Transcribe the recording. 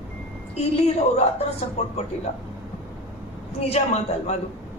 ಇಲ್ಲಿ ಇರೋರು ಆ ಥರ ಸಪೋರ್ಟ್ ಕೊಟ್ಟಿಲ್ಲ. ನಿಜ ಮಾತಲ್ವಾ ಅದು?